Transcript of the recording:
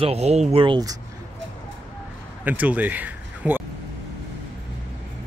The whole world until they.